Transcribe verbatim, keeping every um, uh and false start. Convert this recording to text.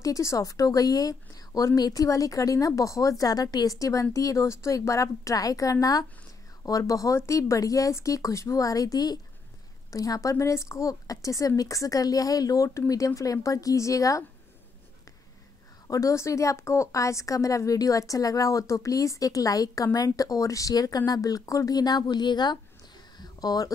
अच्छी सॉफ्ट हो गई है। और मेथी वाली कढ़ी ना बहुत ज़्यादा टेस्टी बनती है दोस्तों, एक बार आप ट्राई करना। और बहुत ही बढ़िया इसकी खुशबू आ रही थी। तो यहाँ पर मैंने इसको अच्छे से मिक्स कर लिया है। लो to medium flame पर कीजिएगा। और दोस्तों यदि आपको आज का मेरा वीडियो अच्छा लग रहा हो तो प्लीज़ एक लाइक, कमेंट और शेयर करना बिल्कुल भी ना भूलिएगा। और।